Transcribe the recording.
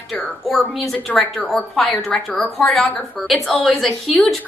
Or music director or choir director or choreographer. It's always a huge